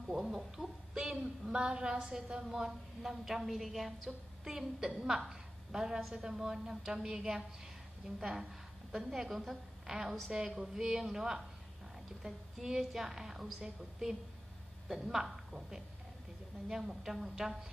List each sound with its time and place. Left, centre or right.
0.0 s a woman's voice: centre
16.6 s a woman's voice: centre